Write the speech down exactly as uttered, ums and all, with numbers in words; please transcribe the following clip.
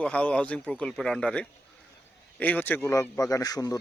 Housing প্রকল্পের আন্ডারে। এই হচ্ছে গোলাপ বাগানের সুন্দর।